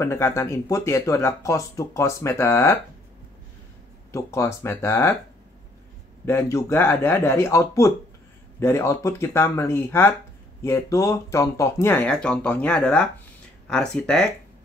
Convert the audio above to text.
Pendekatan input yaitu adalah cost to cost method, to cost method, dan juga ada dari output. Dari output kita melihat yaitu contohnya ya, contohnya adalah arsitek.